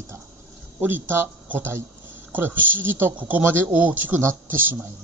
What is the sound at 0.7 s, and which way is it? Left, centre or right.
Speech, right.